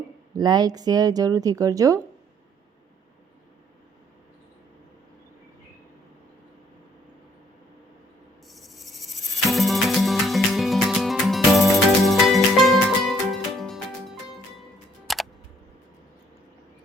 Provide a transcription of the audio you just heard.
Like, share જરૂરથી કરજો.